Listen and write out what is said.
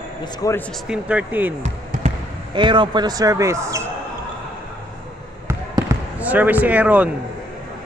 The score is 16-13. Aaron for the service. Service si Aaron.